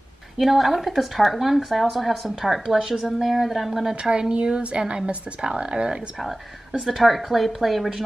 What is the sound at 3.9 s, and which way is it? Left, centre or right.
Speech, right.